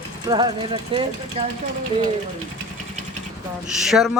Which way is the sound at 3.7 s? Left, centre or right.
Centre.